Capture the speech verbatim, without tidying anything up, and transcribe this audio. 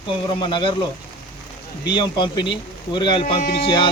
కొమరమ్మ నగర్లో బియ్యం పంపిణీ, కూరగాయలు పంపిణీ చేయాలి.